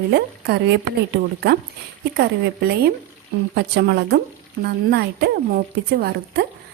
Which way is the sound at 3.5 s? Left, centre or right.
Right.